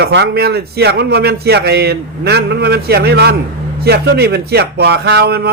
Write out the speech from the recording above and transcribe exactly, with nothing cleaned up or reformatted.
ของแม่นเสียกมันบ่แม่นเสียกไอ้นั่นมันบ่แม่นเสียกไนลอนเสียกส่วนนี้เป็นเสียกปอข้าวแม่นบ่?